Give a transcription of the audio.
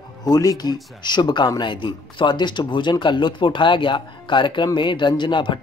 होली की शुभकामनाएं दी। स्वादिष्ट भोजन का लुत्फ उठाया गया। कार्यक्रम में रंजना।